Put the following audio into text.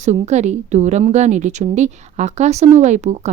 సుంకరి దూరముగా నిలుచుండి ఆకాశము వైపు.